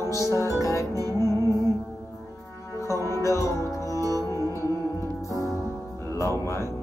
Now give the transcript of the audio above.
Xa cách, không đau thương lòng anh.